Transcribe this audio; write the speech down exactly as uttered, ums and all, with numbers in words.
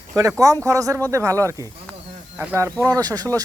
তো এটা কম খরচের মধ্যে ভালো আর কি। আপনার পনেরোশো ষোলোশো।